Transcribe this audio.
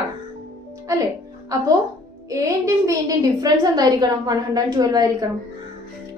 അല്ലേ? അപ്പോ എന്റെയും ബിന്റെയും ഡിഫറൻസ് എന്തായിരിക്കണം? 112 ആയിരിക്കണം.